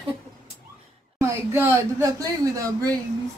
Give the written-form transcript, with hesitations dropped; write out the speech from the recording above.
My God, they're playing with our brains.